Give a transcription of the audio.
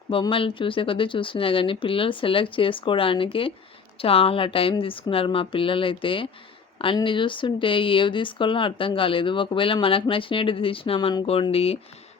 బొమ్మలు చూసే కొద్దీ చూస్తున్నా కానీ పిల్లలు సెలెక్ట్ చేసుకోవడానికి చాలా టైం తీసుకున్నారు మా పిల్లలైతే. అన్ని చూస్తుంటే ఏవి తీసుకోవాలో అర్థం కాలేదు. ఒకవేళ మనకు నచ్చినట్టు తీసినామనుకోండి.